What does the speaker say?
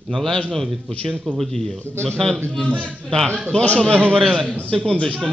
Належного відпочинку водіїв. Михайло, так, то, що ви говорили, секундочку.